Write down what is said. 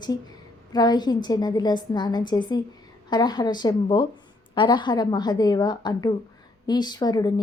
ప్రవహించే నదిలో స్నానం చేసి హరహర శంభో హరహర మహదేవ అంటూ ఈశ్వరుడిని.